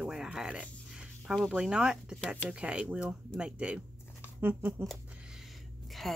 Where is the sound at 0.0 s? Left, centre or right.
Centre.